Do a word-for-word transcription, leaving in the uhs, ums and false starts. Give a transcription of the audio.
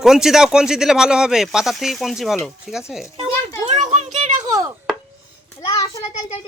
কঞ্চি দাও, কঞ্চি দিলে ভালো হবে, পাতার থেকে কঞ্চি ভালো, ঠিক আছে? বড় কমছে দেখো। আসলে তেল।